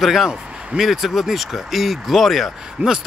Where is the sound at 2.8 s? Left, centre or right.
Right.